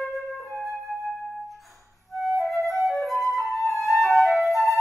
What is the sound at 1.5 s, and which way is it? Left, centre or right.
Flute, centre.